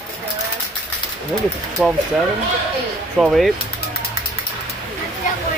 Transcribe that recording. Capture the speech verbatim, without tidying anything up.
I think it's twelve seven, twelve eight.